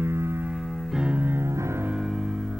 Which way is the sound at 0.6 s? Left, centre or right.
Centre.